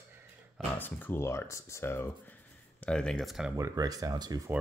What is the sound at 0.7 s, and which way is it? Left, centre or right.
Speech, left.